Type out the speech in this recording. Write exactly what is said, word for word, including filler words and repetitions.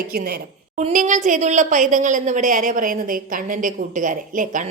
നേരം. പുണ്യങ്ങൾ ചെയ്തുള്ള പൈതങ്ങൾ എന്നിവിടെ ആരെയാ പറയുന്നത്? കണ്ണന്റെ കൂട്ടുകാരെ അല്ലേ? കണ്ണ.